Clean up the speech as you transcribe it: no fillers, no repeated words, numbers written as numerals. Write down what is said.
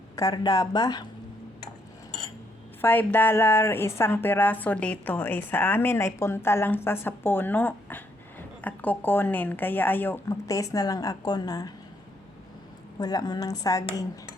Cardaba. $5 isang piraso dito. Eh, sa amin ay punta lang sa puno at kukunin. Kaya ayaw, magtiis na lang ako na wala mo ng saging.